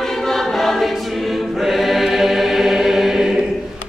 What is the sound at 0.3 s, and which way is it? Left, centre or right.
Choir, centre.